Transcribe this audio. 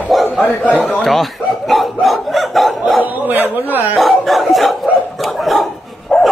Chó.